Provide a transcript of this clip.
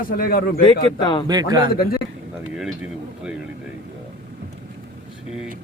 ಸಲಹೆಗಾರರು ಬೇಕಾ ಅಂತ? ಬೇಕಿತ್ತಾ? ಆಮೇಲೆ ಅದು ಗಂಜಿ ನಾನು ಹೇಳಿದ್ದೀನಿ, ಉತ್ತರ ಹೇಳಿದೆ. ಈಗ ಸಿ.